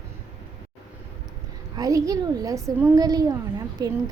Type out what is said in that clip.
அருகிலுள்ள சுமங்கலியான பெண்கள்.